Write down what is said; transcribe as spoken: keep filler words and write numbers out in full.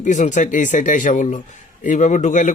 পিছন সাইড এই সাইডে এসে বললো। এইভাবে ঢুকাইলে।